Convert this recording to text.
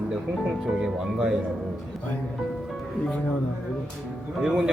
근데 홍콩 쪽에 왕가이라고. 아니, 일본 영화 나오고. 일본.